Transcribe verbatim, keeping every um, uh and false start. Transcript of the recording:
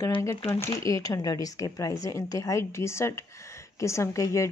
करवाएंगे। Twenty eight hundred इसके price है। इंतहाई डिसेंट किस्म के ये।